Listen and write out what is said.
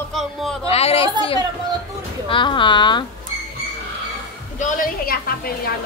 Con modo. Agresivo. Pero modo turbio. Ajá. Yo le dije, ya está peleando.